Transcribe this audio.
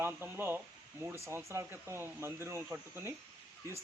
ప్రాంతంలో 3 సంవత్సరాల క్రితం మందిరం కట్టుకుని ఈ